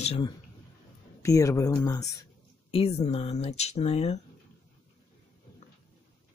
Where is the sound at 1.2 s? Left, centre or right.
Centre.